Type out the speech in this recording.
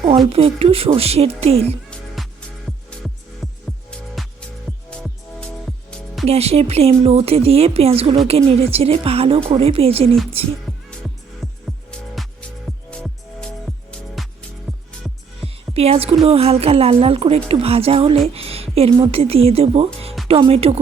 অল্প একটু সর্ষের তেল। গ্যাসের ফ্লেম লোতে দিয়ে পেঁয়াজগুলোকে নেড়েচেড়ে ভালো করে ভেজে নিচ্ছি। পেঁয়াজগুলো হালকা লাল লাল করে একটু ভাজা হলে এর মধ্যে দিয়ে দেব টমেটো।